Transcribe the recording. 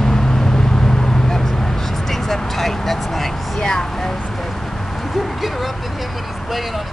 That was nice. She stays uptight. That's nice. Yeah, that is good. Easier to get her up than him when he's laying on.